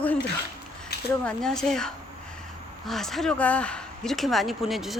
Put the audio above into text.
힘들어. 여러분 안녕하세요. 아, 사료가 이렇게 많이 보내주셔서.